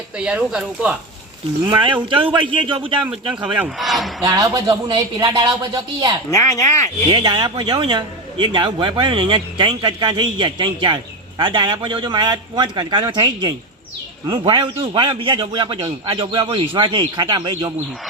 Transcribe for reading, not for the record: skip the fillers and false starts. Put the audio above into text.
તો યાર હું કરું કો? મારે ઉતરવું પડશે જોબુ, તને ખબર આવું. આ ડાળા ઉપર જબુ નહીં, પેલા ડાળા ઉપર જોકી યાર. ના ના, એ ડાળા પર જાઉં ને, એક ડાળું ભય પડ્યો ને, અહીંયા ત્રણ કટકા થઈ ગયા, ત્રણ ચાર. આ ડાળા પર જાઉં તો મારા પાંચ કટકા તો થઈ જ જાય. હું ભય ઉતરું, ઉભા રહ્યો, બીજા જોબુડા પર જઉં. આ જોબુડા પર વિશ્વાસ નહીં, ખાતા ભાઈ જોબુ છે.